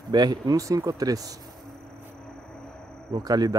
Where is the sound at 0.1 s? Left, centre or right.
Centre.